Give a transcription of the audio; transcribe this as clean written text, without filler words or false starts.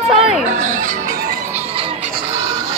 Time.